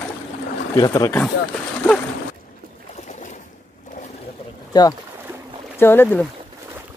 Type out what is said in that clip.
Tidak terekam. Coba, coba lihat dulu.